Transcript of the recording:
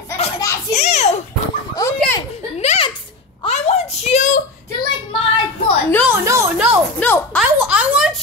Ew. Okay, next, I want you to lick my foot. No. I want